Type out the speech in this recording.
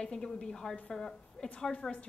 I think it would be hard for, it's hard for us to.